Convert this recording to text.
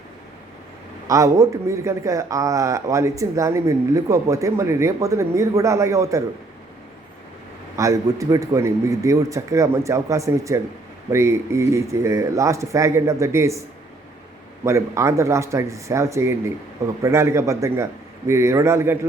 ఆ ఓటు మీరు కనుక వాళ్ళు ఇచ్చిన దాన్ని మీరు నిలుకోకపోతే మళ్ళీ రేపొద్దున మీరు కూడా అలాగే అవుతారు. అది గుర్తుపెట్టుకొని మీకు దేవుడు చక్కగా మంచి అవకాశం ఇచ్చాడు. మరి ఈ last fag end of the days మరి ఆంధ్ర రాష్ట్రానికి సేవ చేయండి ఒక ప్రణాళికాబద్ధంగా. మీరు 24 గంటలు.